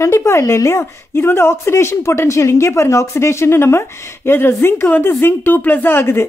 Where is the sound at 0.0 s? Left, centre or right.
Left.